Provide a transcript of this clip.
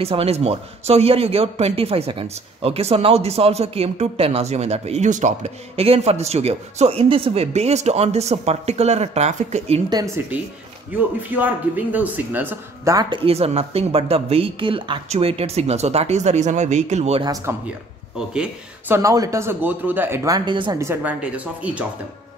27 is more. So here you gave 25 seconds. Okay, so now this also came to 10, assuming that way. You stopped. Again for this you gave. So in this way, based on this particular traffic intensity, if you are giving those signals, that is nothing but the vehicle actuated signal. So that is the reason why vehicle word has come here. Okay, so now let us go through the advantages and disadvantages of each of them.